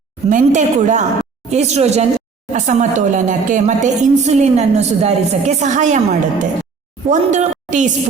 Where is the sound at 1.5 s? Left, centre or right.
Right.